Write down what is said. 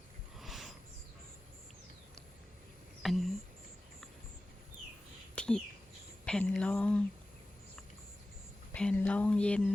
อัน ที่ แผ่นรอง แผ่นรองเย็น